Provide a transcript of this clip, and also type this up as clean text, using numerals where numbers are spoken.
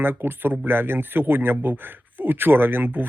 На курс рубля. Він сьогодні був, учора він був.